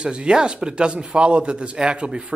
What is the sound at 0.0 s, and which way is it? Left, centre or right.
A man's voice, right.